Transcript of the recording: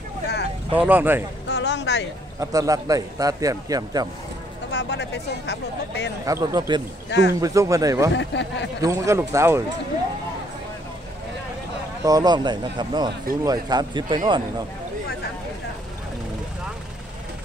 จ้า ต่อรองได้ ต่อรองได้ อัตลักษณ์ได้ ตาแต้มแก้มจ้ำ แต่ว่าบ่ได้ไปส่ง ขับรถบ่เป็น ขับรถบ่เป็น จ้า จูงไปส่งเพิ่นได้บ่ จูงมันก็ลูกสาวเลย ต่อรองได้นะครับเนาะ สูง 130 ไปเนาะนี่เนาะ 130 จ้า